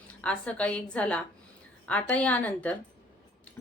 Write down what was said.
आज सकाळी एक झाला. आता यानंतर.